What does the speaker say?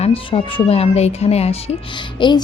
সব সময় আমরা এখানে আসি। এই।